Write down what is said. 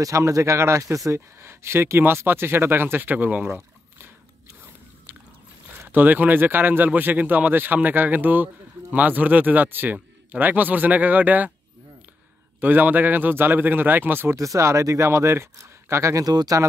সামনে যে কাকাটা আসতেছে সে কি মাছ পাচ্ছে সেটা দেখার চেষ্টা করবো আমরা। তো দেখুন এই যে কারেন্ট জাল বসে কিন্তু আমাদের সামনে কাকা কিন্তু মাছ ধরতে ধরতে যাচ্ছে। রাইক মাছ পড়ছে না কাকা ওইটা? তো ওই যে আমাদের কাকা কিন্তু জালের ভিতরে কিন্তু রাইক মাছ পড়তেছে। আর এদিক দিয়ে আমাদের কাকা কিন্তু চানা।